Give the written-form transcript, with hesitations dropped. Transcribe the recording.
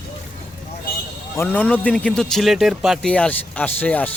অন্য অন্য দিন কিন্তু সিলেটের পার্টি আসে।